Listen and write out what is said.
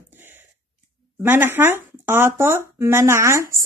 منح، أعطى، منع.